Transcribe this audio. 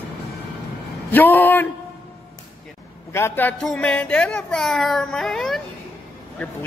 Yawn! We got that two-man deadlift right here, man. You're bleeding.